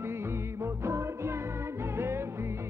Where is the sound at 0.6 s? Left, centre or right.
Right.